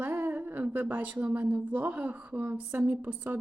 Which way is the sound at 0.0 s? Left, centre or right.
Right.